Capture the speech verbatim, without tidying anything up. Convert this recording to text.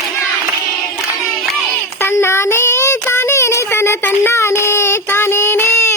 தன்னானே தானேனே தன தன்னானே தானேனே.